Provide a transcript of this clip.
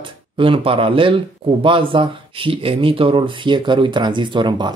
în paralel cu baza și emitorul fiecărui tranzistor în parte.